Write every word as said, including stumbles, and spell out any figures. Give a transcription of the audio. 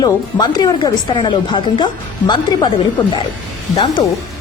మంత్రివర్గ విస్తరణలో భాగంగా మంత్రి పదవిని పొందారు. దాంతో.